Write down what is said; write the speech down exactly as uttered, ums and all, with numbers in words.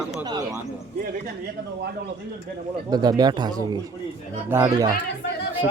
બધા બેઠા છે દાડિયા.